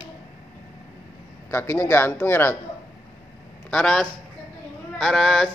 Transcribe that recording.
Kakinya gantung ya, Ras. Aras. Aras.